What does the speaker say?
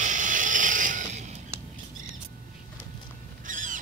(no speech)